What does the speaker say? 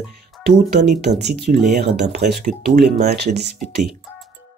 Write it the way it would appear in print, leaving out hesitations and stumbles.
tout en étant titulaire dans presque tous les matchs disputés.